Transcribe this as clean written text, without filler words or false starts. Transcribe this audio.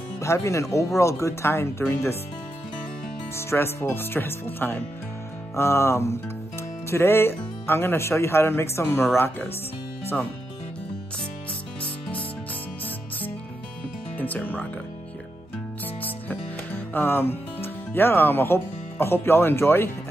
Having an overall good time during this stressful, stressful time. Today, I'm gonna show you how to make some maracas. Some insert maraca here. I hope y'all enjoy.